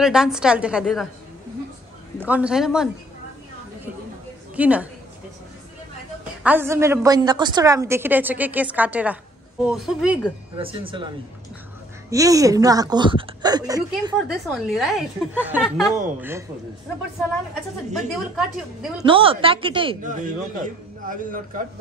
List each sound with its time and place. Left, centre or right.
0.0 s a woman's voice: centre
2.1 s a woman's voice: centre
4.6 s a woman's voice: centre
6.4 s a woman's voice: centre
10.6 s a woman's voice: centre
14.5 s a woman's voice: centre
17.9 s a woman's voice: centre
19.0 s a woman's voice: centre